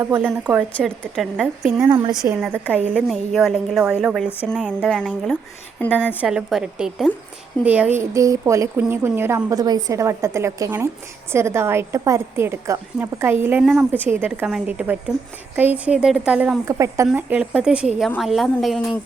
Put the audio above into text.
അതുപോലെ ഒന്ന് കുഴച്ചെടുത്തിട്ടുണ്ട്. പിന്നെ നമ്മൾ ചെയ്യുന്നത് കയ്യിൽ നെയ്യോ അല്ലെങ്കിൽ ഓയിലോ വെളിച്ചെണ്ണ എന്ത് വേണമെങ്കിലും എന്താണെന്ന് വെച്ചാൽ പുരട്ടിയിട്ട് എന്ത് ചെയ്യുക, ഇതേപോലെ കുഞ്ഞു കുഞ്ഞു ഒരു 50 പൈസയുടെ വട്ടത്തിലൊക്കെ ഇങ്ങനെ ചെറുതായിട്ട് പരത്തിയെടുക്കുക. അപ്പോൾ കയ്യിൽ തന്നെ നമുക്ക് ചെയ്തെടുക്കാൻ വേണ്ടിയിട്ട് പറ്റും. കൈ ചെയ്തെടുത്താൽ നമുക്ക് പെട്ടെന്ന് എളുപ്പത്തിൽ ചെയ്യാം. അല്ലാന്നുണ്ടെങ്കിൽ നിങ്ങൾക്ക്